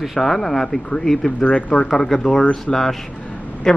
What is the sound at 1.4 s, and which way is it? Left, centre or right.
A man's voice, left.